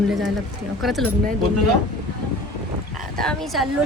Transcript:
जायला लागते. 11चं लग्न आहे, 2. आता आम्ही चाललो.